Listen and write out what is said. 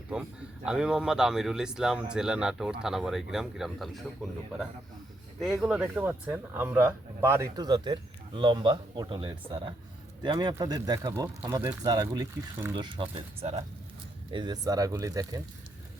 আমি মোহাম্মদ আমিরুল ইসলাম, জেলা নাটোর, থানা বড়াইগ্রাম, গ্রাম তালসু, কুন্ডুপাড়া। তো এগুলো দেখতে পাচ্ছেন আমরা বাড়িটু জাতের লম্বা পটলের চারা। তো আমি আপনাদের দেখাবো আমাদের চারাগুলি কি সুন্দর সতেজ চারা। এই যে চারাগুলি দেখেন।